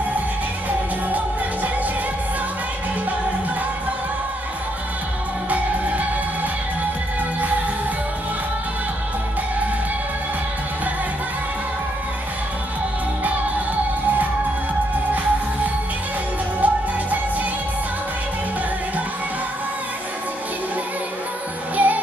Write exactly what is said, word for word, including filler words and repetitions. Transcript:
일도 없는 진심. So baby bye bye bye. Bye bye bye. 일도 없는 진심. So baby bye bye bye. 솔직히 매일 너의.